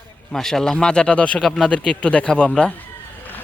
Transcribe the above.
মাশাআল্লাহ, মাজাটা দর্শক আপনাদেরকে একটু দেখাবো আমরা।